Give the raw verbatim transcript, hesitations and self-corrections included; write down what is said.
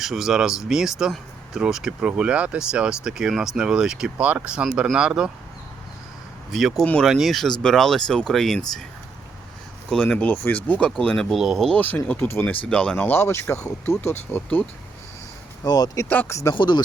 Вийшов зараз в місто, трошки прогулятися. Ось такий у нас невеличкий парк Сан-Бернардо, в якому раніше збиралися українці. Коли не було Фейсбука, коли не було оголошень, отут вони сідали на лавочках, отут, от, отут. От. І так знаходили.